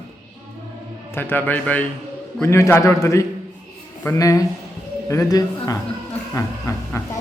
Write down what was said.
Tata, bye bye. കുഞ്ഞു ടാറ്റ കൊടുത്തടി പൊന്നെ. എന്നിട്ട് ആ ആ ആ ആ.